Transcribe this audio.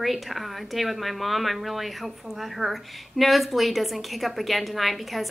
Great day with my mom. I'm really hopeful that her nosebleed doesn't kick up again tonight because